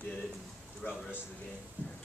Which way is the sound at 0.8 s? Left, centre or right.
Left.